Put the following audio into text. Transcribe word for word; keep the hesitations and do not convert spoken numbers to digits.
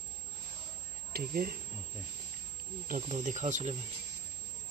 ठीक है, ओके। रख दो, दिखाओ सुले भाई।